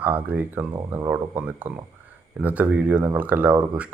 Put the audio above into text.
ആഗ്രഹിക്കുന്നു, നിങ്ങളോടൊപ്പം നിൽക്കുന്നു. ഇന്നത്തെ വീഡിയോ നിങ്ങൾക്കെല്ലാവർക്കും ഇഷ്ടം.